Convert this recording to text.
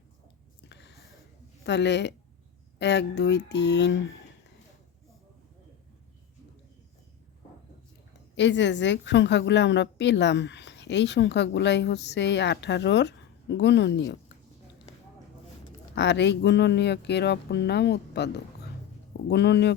তাহলে 1 2 3, এই যে যে সংখ্যাগুলো আমরা পেলাম এই সংখ্যাগুলাই হচ্ছে এই 18-র গুণনীয়ক। আর এই গুণনীয়কের অপর নাম উৎপাদক। গুণনীয়ক।